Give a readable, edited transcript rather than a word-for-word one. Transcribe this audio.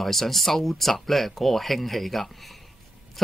係想收集咧嗰個氫氣㗎。